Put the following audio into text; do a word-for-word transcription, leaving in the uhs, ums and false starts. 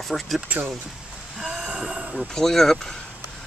First dip cone. We're pulling up.